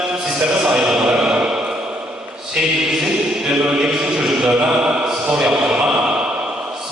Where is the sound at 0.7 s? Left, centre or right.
Centre.